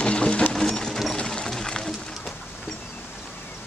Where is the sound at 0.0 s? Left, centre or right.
Left.